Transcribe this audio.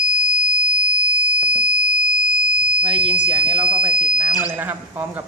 เมื่อได้ยินเสียงนี้เราก็ไปปิดน้ำกันเลยนะครับ พร้อมกับ